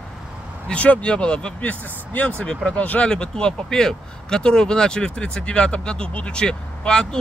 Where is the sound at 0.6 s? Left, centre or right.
Left.